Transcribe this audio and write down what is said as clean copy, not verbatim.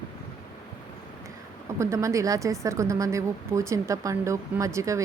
కొంతమంది ఇలా చేస్తారు, కొంతమంది ఉప్పు, చింతపండు, మజ్జిగ.